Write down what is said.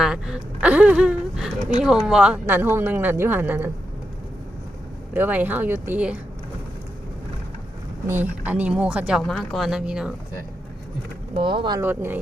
มีฮ่มบ่ นั่นฮ่มหนึ่งนั่นอยู่หั่นนั่นน่ะ เหลือไว้เฮาอยู่ติ นี่ อันนี้หมู่เขาเจ้ามาก่อนนะพี่น้อง ใช่ บ่ว่ารถใหญ่